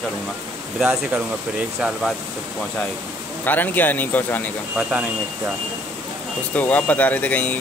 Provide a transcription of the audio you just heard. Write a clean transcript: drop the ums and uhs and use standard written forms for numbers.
करूँगा, विदा से करूँगा, फिर एक साल बाद फिर पहुँचाएगी। कारण क्या है नहीं पहुँचाने का? पता नहीं है क्या। कुछ तो आप बता रहे थे कहीं।